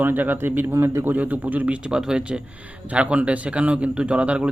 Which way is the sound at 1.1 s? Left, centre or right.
Right.